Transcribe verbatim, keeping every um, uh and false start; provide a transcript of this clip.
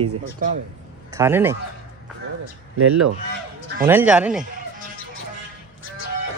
खाने ने ले लो, उन्हें जाने ने।